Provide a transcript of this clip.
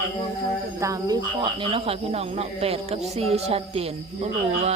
ตามวิเคราะห์นี่เนาะค่ะพี่น้องเนาะ8กับ4ชัดเจนบ่รู้ว่า